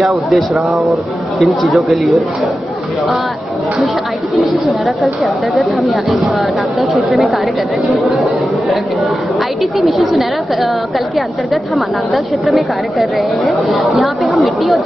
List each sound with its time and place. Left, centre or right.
0.3 s a woman's voice: centre
4.4 s a woman's voice: centre